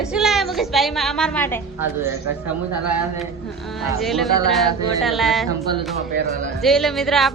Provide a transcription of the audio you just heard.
શું લાયા મુકેશભાઈ અમાર માટે? આ જો એક સમોસા લાયા છે. હા, જોઈ લો મિત્રો, ગોટા લાયા. સંપલ તો પહેરવા લાયા. જોઈ લો મિત્રો.